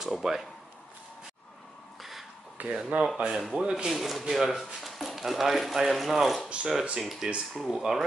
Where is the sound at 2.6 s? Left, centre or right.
Right.